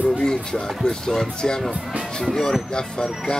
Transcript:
Provincia, a questo anziano signore Gaffar.